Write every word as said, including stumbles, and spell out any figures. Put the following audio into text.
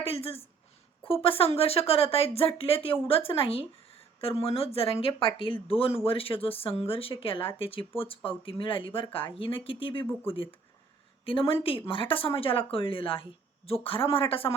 पाटील खूप संघर्ष करत आहेत, झटलेत एवढंच नाही तर मनोज जरांगे पाटील दोन वर्ष जो संघर्ष केला त्याची पोचपावती मिळाली बरं का. हिनं किती बी भुकू देत, तिनं म्हणती मराठा समाजाला कळलेलं आहे, जो खरा मराठा समाज.